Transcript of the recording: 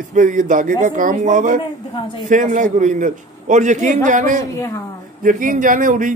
इस पे ये धागे का काम हुआ हुआ है, same like original. और यकीन जाने, हाँ। यकीन जाने।